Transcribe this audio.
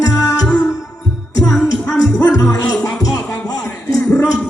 น้ำฟังคำพ่อหน่อย เออฟังพ่อฟังพ่อเนี่ย เพราะ